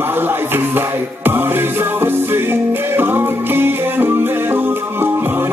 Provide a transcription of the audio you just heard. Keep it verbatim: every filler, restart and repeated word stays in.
My life is like parties over sweet, monkey in the middle of my money.